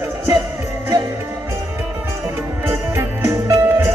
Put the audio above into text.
เช็ดเช็ด